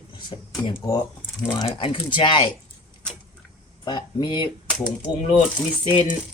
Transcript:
อหย่างก็หัวอันขึ้นช่าย ปะมีผงปรุงรสมีเส้น